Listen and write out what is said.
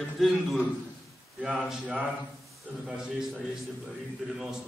Așteptându-L pe an și an, pentru că acesta este Părintele nostru.